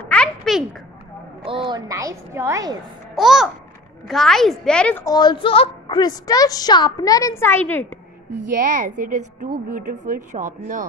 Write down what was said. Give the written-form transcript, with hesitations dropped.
and pink. Oh, nice choice. Oh, guys, there is also a crystal sharpener inside it. Yes, it is too beautiful sharpener.